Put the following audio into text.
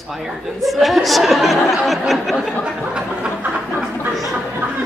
Fired and such.